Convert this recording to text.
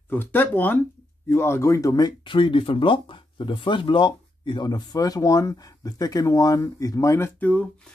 So step one, you are going to make three different blocks. So the first block is on the first one, the second one is -2,